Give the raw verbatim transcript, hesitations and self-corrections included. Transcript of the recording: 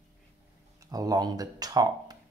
along the top.